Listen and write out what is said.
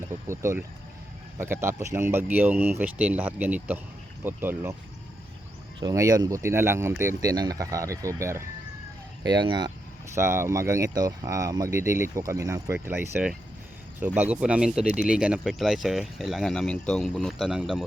Napuputol. Pagkatapos ng bagyong Kristine, lahat ganito, putol, no. So ngayon, buti na lang unti-unti nang nakaka-recover. Kaya nga sa umagang ito, magdidilig po kami ng fertilizer. So bago po namin to didiligan ng fertilizer, kailangan namin tong bunutan ng damo.